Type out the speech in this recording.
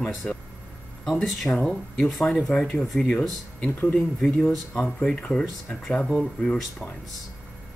Myself. On this channel, you'll find a variety of videos, including videos on credit cards and travel rewards points.